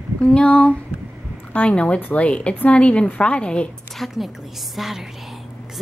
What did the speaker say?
No, I know it's late. It's not even Friday. It's technically Saturday.